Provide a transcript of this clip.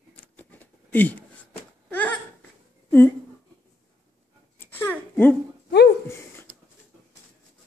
E. U. U.